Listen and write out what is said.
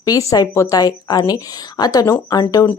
Piece అయిపోతాయి అని అతను అంటూ.